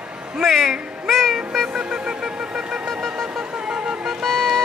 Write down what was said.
Me.